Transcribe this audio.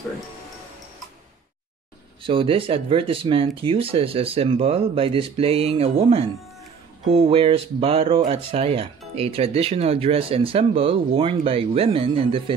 So this advertisement uses a symbol by displaying a woman who wears baro at saya, a traditional dress ensemble worn by women in the